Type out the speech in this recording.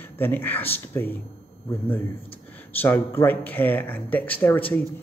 then it has to be removed. So great care and dexterity.